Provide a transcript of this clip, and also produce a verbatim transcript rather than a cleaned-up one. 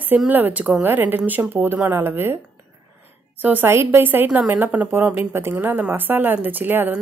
சிம்மில் வச்சுக்கோங்க, ரெண்டு நிமிஷம் போதுமான அளவு. So side by side நம்ம என்ன பண்ண போகிறோம் அப்படின்னு பார்த்தீங்கன்னா, அந்த மசாலா இருந்துச்சு இல்லையா, அதை வந்து